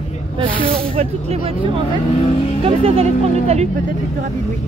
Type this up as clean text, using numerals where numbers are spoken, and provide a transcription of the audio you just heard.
Parce qu'on voit toutes les voitures en fait, comme si elles allaient se prendre le talus. Peut-être les plus rapides, oui.